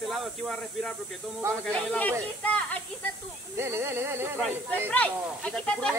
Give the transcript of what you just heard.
Este lado aquí va a respirar porque todo el mundo va a caer en el agua. Aquí está tu. Dele, dele, dele, dele. Tu spray. Aquí está tu